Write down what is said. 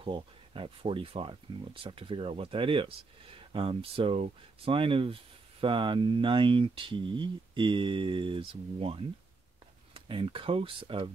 At 45. And we'll just have to figure out what that is. So sine of 90 is 1, and cos of